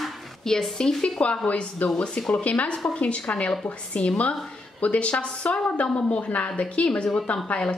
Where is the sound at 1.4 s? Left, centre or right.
Left.